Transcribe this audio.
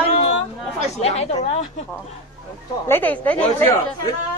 我費事你喺度啦。你哋我知啊，你。